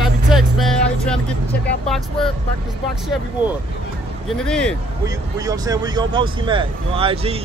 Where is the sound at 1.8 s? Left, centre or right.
Centre.